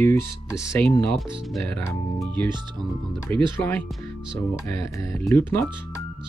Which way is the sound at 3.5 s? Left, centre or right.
Centre.